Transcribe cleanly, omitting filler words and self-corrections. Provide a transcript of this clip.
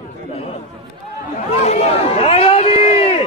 Dai, Roby!